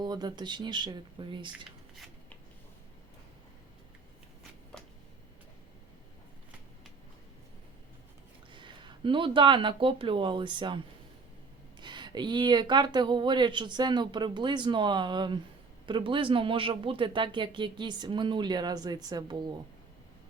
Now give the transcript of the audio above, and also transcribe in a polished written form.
Колода точніше відповість. Ну да, накоплювалися. І карти говорять, що це, ну, приблизно може бути так, як якісь минулі рази це було.